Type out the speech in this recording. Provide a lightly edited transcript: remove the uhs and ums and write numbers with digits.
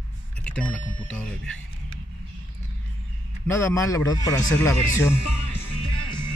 Aquí tengo la computadora de viaje. Nada mal, la verdad, para hacer la versión.